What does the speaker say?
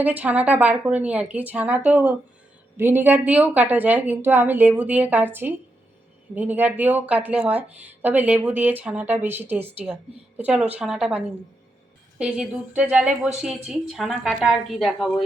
ছানাটা বার করে নিই আর কি। ছানা তো ভিনিগার দিয়েও কাটা যায়, কিন্তু আমি লেবু দিয়ে কাটছি। ভিনিগার দিয়েও কাটলে হয়, তবে লেবু দিয়ে ছানাটা বেশি টেস্টি হয়। তো চলো ছানাটা বানিয়ে নিই। এই যে দুধটা জালে বসিয়েছি, ছানা কাটা আর কি দেখাবো।